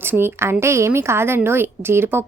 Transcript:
అంటే ఏమీ కాదండోయ్, జీడిపప్పు.